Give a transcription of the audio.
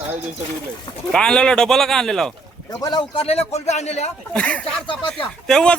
काय आणलेलं डबल? का आणलेला? डबला उकारलेल्या कोलब्या आणलेल्या आणि चार चपात्या. तेव्हाच.